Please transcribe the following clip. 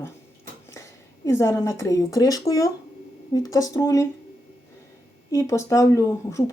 І зараз накрию кришкою від каструлі і поставлю груб.